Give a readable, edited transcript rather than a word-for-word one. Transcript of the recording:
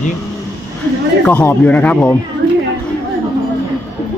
ก็หอบอยู่นะครับผม